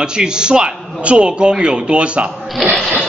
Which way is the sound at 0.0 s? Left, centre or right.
Centre.